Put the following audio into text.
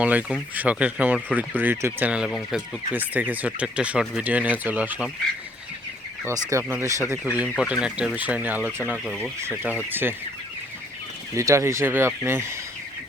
আলাইকুম। শখের খামার ফরিদপুর ইউটিউব চ্যানেল এবং ফেসবুক পেজ থেকে ছোট্ট একটা শর্ট ভিডিও নিয়ে চলে আসলাম। তো আজকে আপনাদের সাথে খুব ইম্পর্টেন্ট একটা বিষয় নিয়ে আলোচনা করব, সেটা হচ্ছে লিটার হিসেবে আপনি